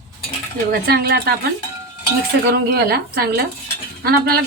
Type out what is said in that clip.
हे बघा, चांगलं आता आपण मिक्स करून घेऊया चांगलं आणि आपल्याला.